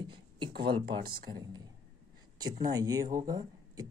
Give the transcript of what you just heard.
Equal parts करेंगे, जितना ये होगा।